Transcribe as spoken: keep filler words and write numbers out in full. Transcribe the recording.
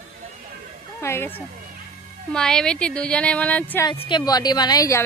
হয়ে গেছে। মায়ে বেটি দুজনে মনে হচ্ছে আজকে বডি বানাই যাবে।